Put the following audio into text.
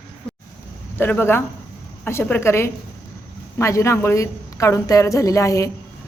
तर बघा, अशा प्रकारे माझी रांगोळी काढून तयार झालेली आहे.